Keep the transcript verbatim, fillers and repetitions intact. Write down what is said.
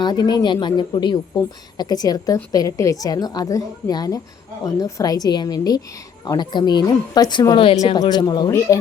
ആദ്യമേ ഞാൻ മഞ്ഞൾപ്പൊടി ഉപ്പും ഒക്കെ ചേർത്ത് പുരട്ടി വെച്ചായിരുന്നു. അത് ഞാൻ ഒന്ന് ഫ്രൈ ചെയ്യാൻ വേണ്ടി ഉണക്കമീനും പച്ചമുളകും എല്ലാം കൂടി പച്ചമുളകും.